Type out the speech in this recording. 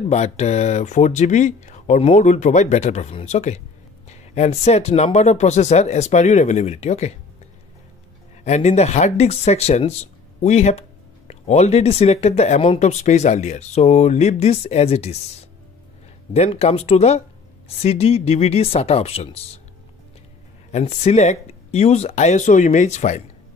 But 4 GB or more will provide better performance. Okay, and set number of processor as per your availability. Okay, and in the hard disk sections, we have already selected the amount of space earlier, so leave this as it is. Then comes to the CD, DVD, SATA options and select use ISO image file.